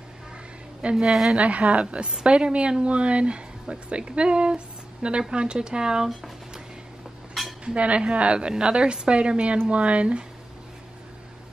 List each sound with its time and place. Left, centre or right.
0.9 s speech: centre
1.3 s a woman's voice: right; by 6.1 s centre
7.6 s a woman's voice: right